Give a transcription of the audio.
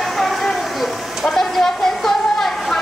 30日、私は戦争法案に反